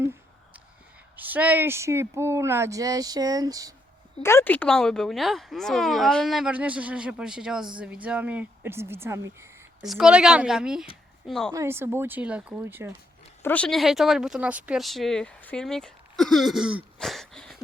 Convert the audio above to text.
6,5 na 10. Garpik mały był, nie? Złowiłeś. No, ale najważniejsze, że się posiedziało z widzami. Z widzami. Z kolegami. No. No i subujcie i lajkujcie. Proszę nie hejtować, bo to nasz pierwszy filmik.